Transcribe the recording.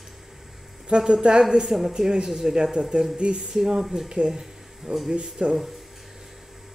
Fatto tardi, stamattina mi sono svegliata tardissimo perché ho visto.